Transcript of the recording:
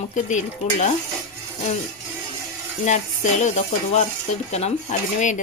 നമുക്ക് ഇതിലേക്കുള്ള നട്ട്സുകൾ ഇതൊക്കെ ഒന്ന് വറുത്തെടുക്കണം. അതിന് വേണ്ടി.